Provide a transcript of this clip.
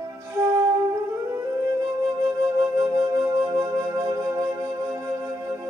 (no speech)